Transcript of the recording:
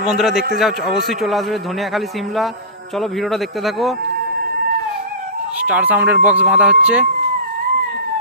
বন্ধুরা দেখতে যাও অবশ্যই চলে আসবে ধনিয়াখালী সিমলা। চলো ভিডিওটা দেখতে থাকো। স্টার সাউন্ডের বক্স বাঁধা হচ্ছে।